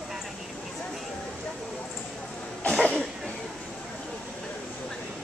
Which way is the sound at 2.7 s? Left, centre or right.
Centre.